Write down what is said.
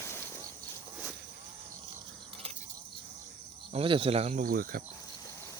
เอามาจับสลากกันบ่ work ครับ